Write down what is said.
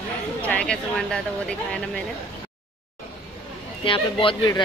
चाय कैसे बन रहा था वो दिखाया ना मैंने। यहाँ पे बहुत भीड़।